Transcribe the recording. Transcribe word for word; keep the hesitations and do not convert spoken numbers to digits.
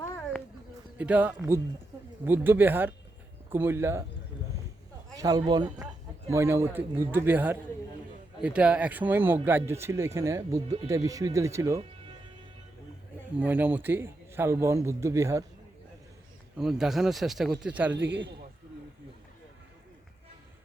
এটা বুদ্ধ বিহার, কুমিল্লা শালবন ময়নামতি বুদ্ধ বিহার। এটা একসময় মগ রাজ্য ছিল এখানে, বুদ্ধ এটা বিশ্ববিদ্যালয় ছিল ময়নামতি শালবন বুদ্ধ বিহার। আমরা দেখানোর চেষ্টা করছি চারিদিকে।